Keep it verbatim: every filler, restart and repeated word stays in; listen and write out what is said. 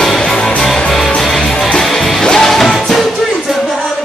One, two, three, take my hand.